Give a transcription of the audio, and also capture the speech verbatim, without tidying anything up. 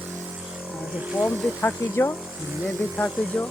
આજે પંપ બી થાકી ગયો, મેં બી થાકી ગયો.